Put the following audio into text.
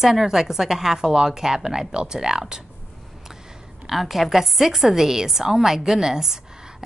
Center, it's like a half a log cabin. I built it out. Okay, I've got 6 of these. Oh my goodness.